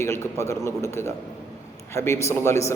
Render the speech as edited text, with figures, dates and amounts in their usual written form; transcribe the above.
കുട്ടികൾക്ക് പകർന്നു കൊടുക്കുക. ഹബീബ് സല്ലല്ലാഹു അലൈഹി.